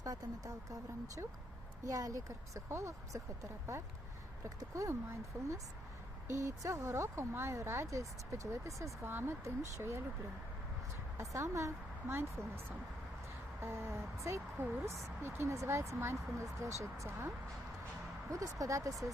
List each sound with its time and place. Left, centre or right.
0.0 s speech: right
4.4 s speech: right
5.3 s speech: right
9.0 s speech: right
11.2 s a woman's voice: right
13.6 s speech: right